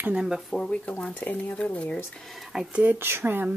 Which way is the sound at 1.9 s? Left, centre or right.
Centre.